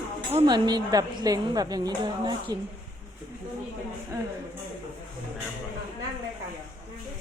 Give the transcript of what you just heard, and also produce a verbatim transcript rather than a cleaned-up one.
เออเหมือนมีแบบเล้งแบบอย่างนี้ด้วยน่ากิน นั่งเลยค่ะ